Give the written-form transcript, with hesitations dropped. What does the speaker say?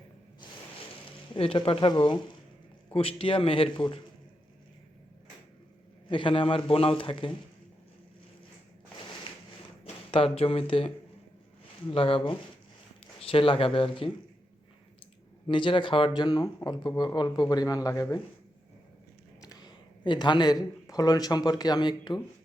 এটা পাঠাবো কুষ্টিয়া মেহেরপুর। এখানে আমার বোনাও থাকে, তার জমিতে লাগাবো, সে লাগাবে আর কি। নিজেরা খাওয়ার জন্য অল্প অল্প পরিমাণ লাগাবে। এই ধানের ফলন সম্পর্কে আমি একটু।